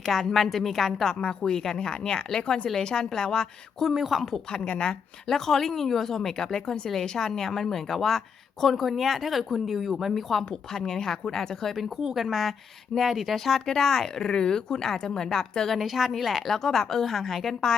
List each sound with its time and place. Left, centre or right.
0.0 s speech: centre
1.2 s speech: left
4.1 s speech: centre
4.5 s speech: left
5.3 s speech: centre
12.0 s speech: centre
15.8 s speech: centre